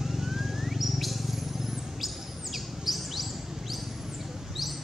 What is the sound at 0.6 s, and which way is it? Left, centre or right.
Bird, centre.